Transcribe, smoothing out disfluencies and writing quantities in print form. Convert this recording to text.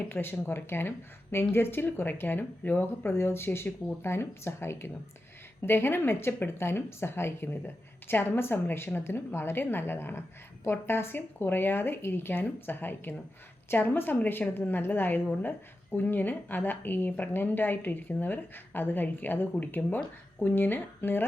Hydration കുറയ്ക്കാനും നെഞ്ചെരിച്ചിൽ കുറയ്ക്കാനും രോഗപ്രതിരോധ ശേഷി കൂട്ടാനും സഹായിക്കുന്നു. ദഹനം മെച്ചപ്പെടുത്താനും സഹായിക്കുന്നത്. ചർമ്മ സംരക്ഷണത്തിനും വളരെ നല്ലതാണ്. പൊട്ടാസ്യം കുറയാതെ ഇരിക്കാനും സഹായിക്കുന്നു. ചർമ്മ സംരക്ഷണത്തിന് നല്ലതായതുകൊണ്ട് കുഞ്ഞിന് അത് ഈ പ്രഗ്നൻ്റായിട്ടിരിക്കുന്നവർ അത് കഴിക്കുക. അത് കുടിക്കുമ്പോൾ കുഞ്ഞിന് നിറ.